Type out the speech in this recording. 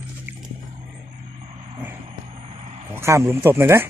ขอข้ามหลุมศพหน่อยนะ